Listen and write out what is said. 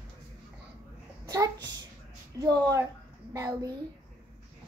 Touch your belly.